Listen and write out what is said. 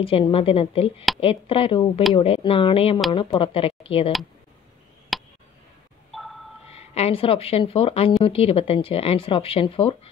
ജന്മദിനത്തിൽ എത്ര രൂപയുടെ നാണയമാണ് പുറത്തിറക്കിയത്? Answer option 4, 525. Answer option 4.